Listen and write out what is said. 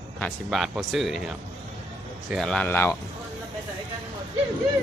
50 บาทพอซื้อนี่พี่น้อง เสื้อร้านเรา